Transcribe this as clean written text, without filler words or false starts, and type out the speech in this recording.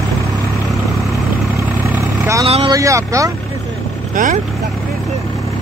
क्या नाम है भैया आपका? हैं?